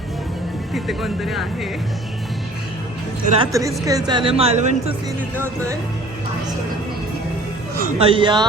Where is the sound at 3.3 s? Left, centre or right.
Centre.